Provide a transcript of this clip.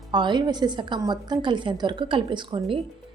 Oil వేసేసాక మొత్తం కలిసేంత వరకు కలిపేసుకోండి.